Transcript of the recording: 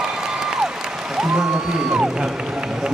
ขอบคุณมากครับพี่ ขอบคุณครับ